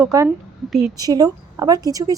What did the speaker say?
দোকান ভিড় ছিল, আবার কিছু কিছু।